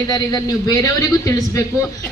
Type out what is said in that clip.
ಇದನ್ನು ನೀವು ಬೇರೆಯವರಿಗೂ ತಿಳಿಸ್ಬೇಕು.